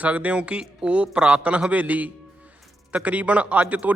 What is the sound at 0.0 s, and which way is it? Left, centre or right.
A man's voice, centre.